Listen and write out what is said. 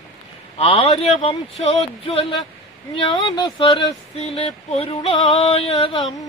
ആര്യവംശോജ്വല ജ്ഞാന സരസിലെ പൊരുളായതമ്മ.